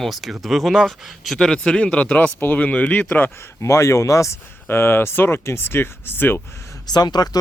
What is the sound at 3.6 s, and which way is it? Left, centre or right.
Speech, left.